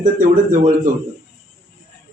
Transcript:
तेवढंच जवळचं होतं.